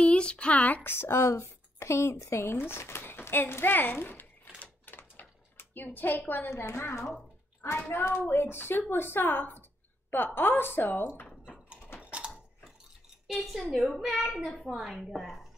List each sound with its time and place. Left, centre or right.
0.0 s speech: left
0.6 s a child's voice: left
0.8 s a woman's voice: left
3.7 s a child's voice: left
4.6 s typewriter: left
6.5 s a woman's voice: left
8.3 s a woman's voice: left
12.0 s mechanisms: right
13.3 s a woman's voice: centre